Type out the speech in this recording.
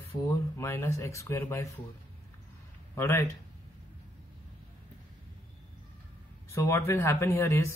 4 minus x square by 4. Alright, so what will happen here is,